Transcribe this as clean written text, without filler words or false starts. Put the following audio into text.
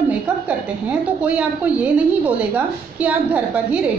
Makeup करते हैं तो कोई आपको ये नहीं बोलेगा कि आप घर पर ही रेडी।